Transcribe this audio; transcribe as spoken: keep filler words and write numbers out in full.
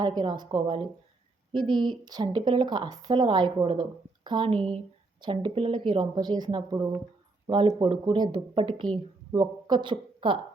రాసుకోవాలి. ఇది చంటి పిల్లలకు అస్సలు రాయకూడదు. కానీ చంటి పిల్లలకి రొంప చేసినప్పుడు వాళ్ళు పడుకునే దుప్పటికి ఒక్క చుక్క.